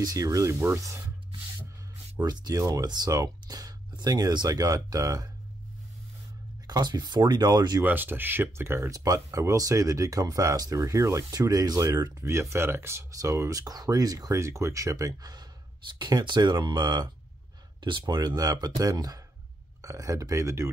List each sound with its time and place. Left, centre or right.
0.0 s speech: right
2.2 s speech: right
4.5 s speech: right
6.7 s speech: right
7.8 s speech: right
9.0 s speech: right
13.1 s speech: right
16.0 s speech: right
17.7 s speech: right